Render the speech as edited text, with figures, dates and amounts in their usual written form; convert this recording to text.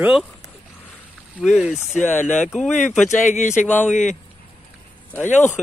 Bro. Wis lah kuwi bocah iki sing mau iki. Ayo.